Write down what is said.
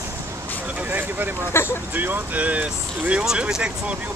Thank you very much. Do you want We want we take for you.